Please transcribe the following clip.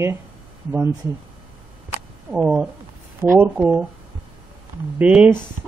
1 से और 4 को बेस।